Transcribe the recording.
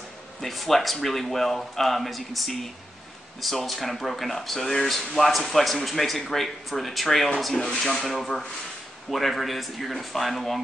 They flex really well. As you can see, the sole's kind of broken up. So there's lots of flexing, which makes it great for the trails, you know, jumping over whatever it is that you're going to find along.